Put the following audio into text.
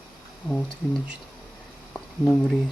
А вот видно, какой-то номер есть.